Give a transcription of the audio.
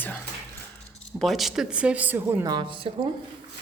Бачите, це всього-навсього.